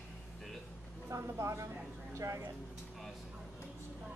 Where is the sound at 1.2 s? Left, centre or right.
Right.